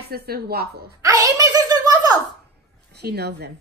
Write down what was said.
Sister's waffles. I ate my sister's waffles! She knows them.